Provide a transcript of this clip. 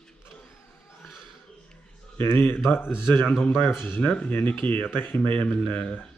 يعني الزجاج عندهم داير في الجناب، يعني كيعطي حماية من.